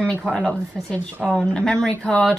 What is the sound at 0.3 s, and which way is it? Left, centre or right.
A woman's voice, centre.